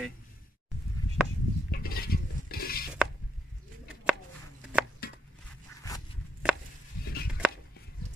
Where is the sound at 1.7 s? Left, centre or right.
Left.